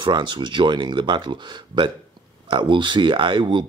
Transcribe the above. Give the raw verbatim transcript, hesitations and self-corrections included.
France was joining the battle, but uh, we'll see. I will.